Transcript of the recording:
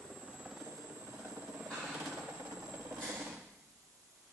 (no speech)